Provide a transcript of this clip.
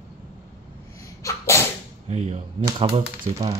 哎呦，没有 cover 嘴巴。